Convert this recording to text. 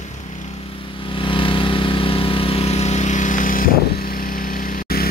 (no speech)